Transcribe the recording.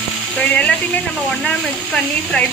So இது எல்லாத்தையுமே நம்ம ஒன்றா மிக்ஸ் பண்ணி ஃப்ரை.